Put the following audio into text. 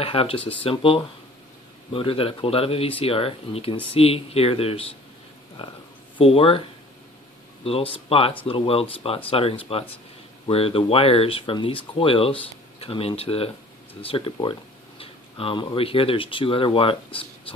I have just a simple motor that I pulled out of a VCR, and you can see here there's four little spots, little weld spots, soldering spots, where the wires from these coils come into the circuit board. Over here there's two other